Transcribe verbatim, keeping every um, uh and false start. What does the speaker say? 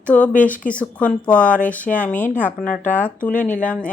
তো বেশ কিছুক্ষণ পর এসে আমি ঢাকনাটা তুলে নিলাম।